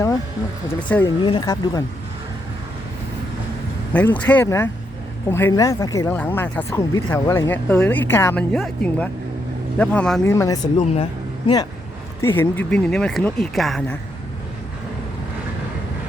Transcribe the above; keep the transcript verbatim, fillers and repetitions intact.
ผมจะไปเจออย่างนี้นะครับ ดูกัน ในกรุงเทพนะ ผมเห็นนะสังเกตหลังๆมาแถวสุขุมวิทแถวอะไรเงี้ยเออแล้วอีกามันเยอะจริงวะ แล้วพอมานี้มาในสวนลุมนะเนี่ย ที่เห็นอยู่บินอยู่นี่มันคือนกอีกานะ